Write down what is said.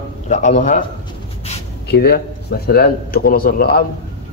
رقمها كذا مثلا، تقنص الرقم.